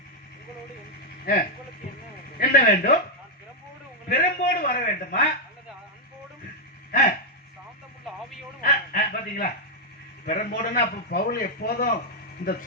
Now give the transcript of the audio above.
உங்களோடு உங்களுக்கு என்ன வேண்டும்? என்ன வேண்டும்? நான் பிரம்போடு உங்களை பிரம்போடு வர வேண்டுமா? அல்லது அன்போடும் சாந்தமுள்ள ஆவியோடும் வர வேண்டும். பாத்தீங்களா? பெரம்போடுன்னா அப்ப பவுல் எப்போதும் இந்த.